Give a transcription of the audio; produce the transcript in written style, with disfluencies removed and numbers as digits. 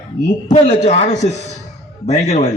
30 லட்சம் RSS பயங்கரவாதி.